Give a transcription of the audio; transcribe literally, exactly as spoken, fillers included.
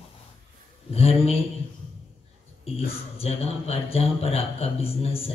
घर में, इस जगह पर जहाँ पर आपका बिजनेस।